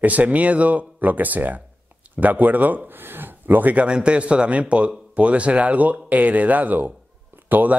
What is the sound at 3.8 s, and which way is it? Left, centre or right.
A man's voice, centre.